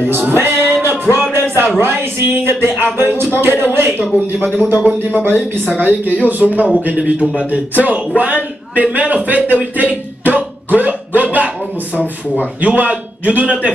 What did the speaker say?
When problems are rising, they are going to get away. Moto akondima te, moto akondima bayebisaka ye ke yo ozonga, okokende bitumba te. So when the man of faith, they will tell you, don't go, go back. Homme sans foi. You do not have.